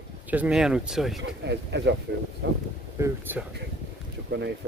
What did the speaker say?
És ez milyen utca itt? Ez a főutca. Főutca. És akkor.